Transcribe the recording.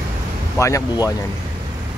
Banyak buahnya nih.